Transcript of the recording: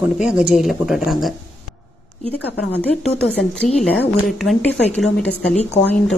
கொண்டு போய் அங்கே ஜெயிலில் போட்டுடுறாங்க. இதுக்கப்புறம் வந்து 2003 ஒரு 25 கிலோமீட்டர்ஸ் தள்ளி காயின்ற.